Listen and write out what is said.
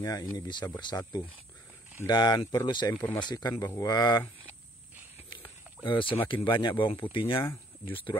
Ini bisa bersatu. Dan perlu saya informasikan bahwa semakin banyak bawang putihnya justru